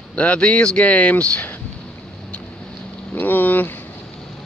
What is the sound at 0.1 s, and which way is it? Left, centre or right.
Speech, left.